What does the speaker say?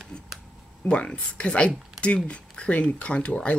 ones, because I do cream contour. I